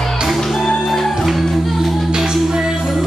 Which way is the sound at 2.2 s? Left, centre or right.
Centre.